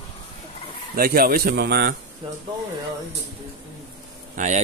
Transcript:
来去欲揣妈妈。哎呀。